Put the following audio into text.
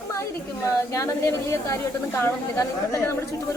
ആയിരിക്കും. ഞാനതിനെ വലിയ കാര്യമായിട്ടൊന്നും കാണുന്നില്ല. കാരണം ഇപ്പൊ തന്നെ നമ്മുടെ ചുറ്റും.